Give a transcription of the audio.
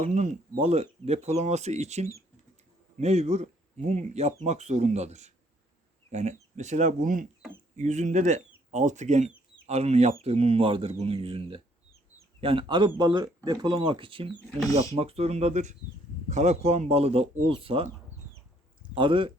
Arının balı depolaması için mecbur mum yapmak zorundadır. Yani mesela bunun yüzünde de altıgen arının yaptığı mum vardır bunun yüzünde. Yani arı balı depolamak için mum yapmak zorundadır. Karakovan balı da olsa arı